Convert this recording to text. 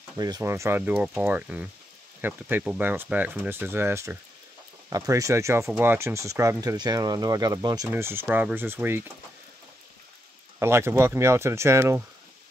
We just want to try to do our part and help the people bounce back from this disaster. I appreciate y'all for watching, subscribing to the channel. I know I got a bunch of new subscribers this week. I'd like to welcome y'all to the channel.